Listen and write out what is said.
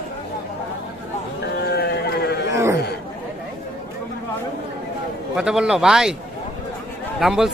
কত বললো ভাই? দাম বলছে?